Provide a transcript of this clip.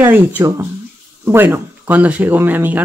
Dicho, bueno, cuando llegó mi amiga.